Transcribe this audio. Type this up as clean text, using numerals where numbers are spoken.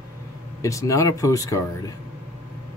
It's not a postcard.